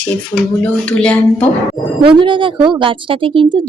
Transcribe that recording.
সেই ফুলগুলোও তুলে আনবো। বন্ধুরা দেখো, গাছটাতে কিন্তু